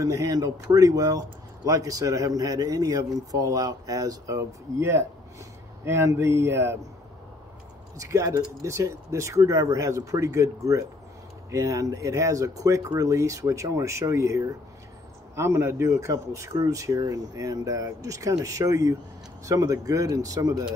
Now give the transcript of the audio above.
In the handle pretty well. Like I said, I haven't had any of them fall out as of yet. And this screwdriver has a pretty good grip, and it has a quick release, which I want to show you here. I'm going to do a couple screws here and just kind of show you some of the good and some of the